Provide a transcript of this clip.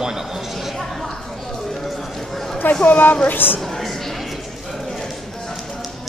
Wind up monsters. Play Pot of Avarice.